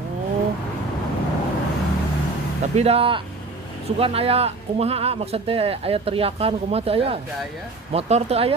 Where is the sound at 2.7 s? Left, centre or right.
Right.